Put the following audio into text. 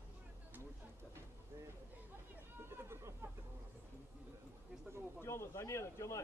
Тёма, замена, Тёма.